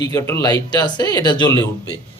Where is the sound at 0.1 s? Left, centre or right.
Centre.